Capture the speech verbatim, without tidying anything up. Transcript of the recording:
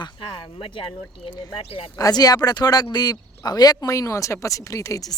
હા, મજા નહોતી અને બાટલા. હજી આપણે થોડાક દી, હવે એક મહિનો છે, પછી ફ્રી થઈ જશે.